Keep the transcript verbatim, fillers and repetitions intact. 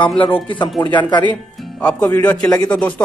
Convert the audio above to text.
आंवला रोग की संपूर्ण जानकारी। आपको वीडियो अच्छी लगी तो दोस्तों।